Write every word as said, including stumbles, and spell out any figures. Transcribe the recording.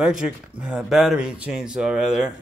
Electric uh, battery chainsaw rather.